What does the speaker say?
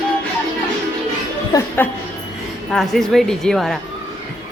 આશીષભાઈ DJ વાળા.